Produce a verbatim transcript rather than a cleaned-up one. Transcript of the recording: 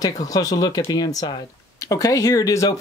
Take a closer look at the inside. Okay, here it is open.